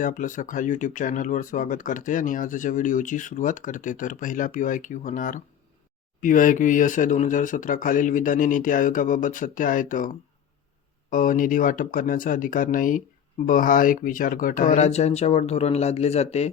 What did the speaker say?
आपलं सखा यूट्यूब चॅनलवर स्वागत करते आणि आजच्या व्हिडिओची सुरुवात करते. तर पहिला PYQ होणार PYQ ESI 2017. खालील विधाने नीती आयोगाबाबत सत्य आहेत. अ. निधी वाटप करण्याचा अधिकार नाही. ब. हा एक विचार गट आहे. राज्यांच्यावर धोरण लादले जाते.